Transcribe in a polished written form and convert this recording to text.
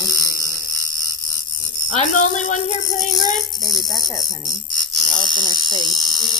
I'm the only one here paying rent? Baby, back up, honey. You're all up in her face.